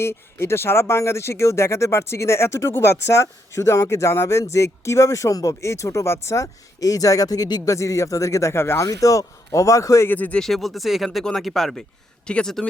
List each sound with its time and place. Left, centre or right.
0.0 s speech: left
8.8 s speech: left
10.1 s speech: centre
10.4 s speech: centre